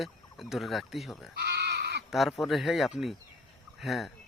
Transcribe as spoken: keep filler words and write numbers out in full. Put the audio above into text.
ধরে রাখতেই হবে। তারপরে হেই আপনি হ্যাঁ।